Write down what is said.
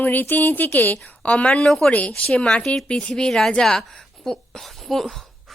রীতিনীতিকে অমান্য করে সে মাটির পৃথিবীর রাজা।